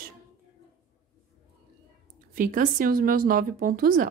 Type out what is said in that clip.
Fica assim os meus 9 pontos altos.